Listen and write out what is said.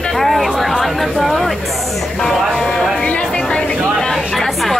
Alright, we're on the boat. Last time tayo nagkita. Alas 4.